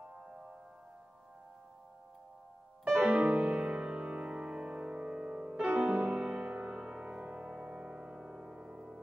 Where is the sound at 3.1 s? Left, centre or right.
Right.